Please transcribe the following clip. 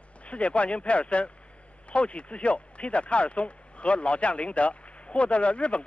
世界冠军佩尔森、后起之秀皮特·卡尔松和老将林德获得了日本。